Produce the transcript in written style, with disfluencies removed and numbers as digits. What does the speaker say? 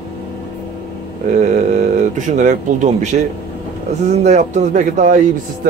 Düşünerek bulduğum bir şey. Sizin de yaptığınız belki daha iyi bir sistem.